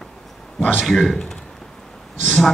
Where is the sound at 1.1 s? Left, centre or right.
Centre.